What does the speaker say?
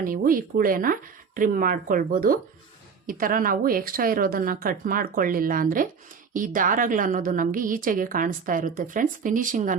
ನೀವು ಈ ಕೂಳೆನ ಟ್ರಿಮ್ ಮಾಡ್ಕೊಳ್ಬೋದು. ಈ ಥರ ನಾವು ಎಕ್ಸ್ಟ್ರಾ ಇರೋದನ್ನು ಕಟ್ ಮಾಡ್ಕೊಳ್ಳಿಲ್ಲ ಅಂದರೆ ಈ ದಾರಗಳು ಅನ್ನೋದು ನಮಗೆ ಈಚೆಗೆ ಕಾಣಿಸ್ತಾ ಇರುತ್ತೆ ಫ್ರೆಂಡ್ಸ್. ಫಿನಿಶಿಂಗ್.